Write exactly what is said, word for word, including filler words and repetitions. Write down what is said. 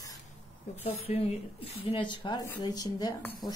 Yoksa suyun yüzüne çıkar ve içinde hoş.